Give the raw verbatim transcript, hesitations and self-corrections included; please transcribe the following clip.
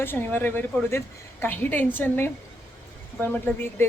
शनिवार रविवारी पडू देत, काही टेन्शन नाही. पण म्हटलं वीक डे.